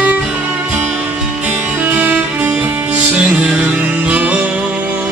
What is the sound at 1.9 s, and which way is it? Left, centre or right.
Music, right.